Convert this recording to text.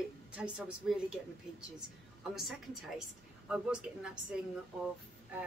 Taste, I was really getting the peaches. On the second taste, I was getting that thing of